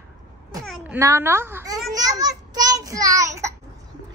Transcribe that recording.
No, no. It never tastes like.